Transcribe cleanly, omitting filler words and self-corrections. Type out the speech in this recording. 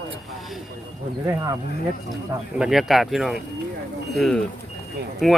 ผมจะได้51,000 บรรยากาศพี่น้อง คือ งัว